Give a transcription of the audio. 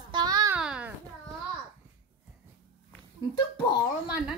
Stop. Twb pom los mas.